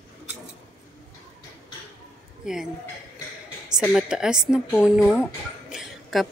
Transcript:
Yan. Sa mataas na puno,